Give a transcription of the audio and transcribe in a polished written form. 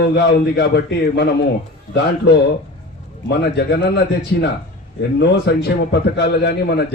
ఉంది కాబట్టి మనము దాంట్లో మన జగనన్న తెచ్చిన ఎన్నో సంక్షేమ పథకాలు కానీ మన.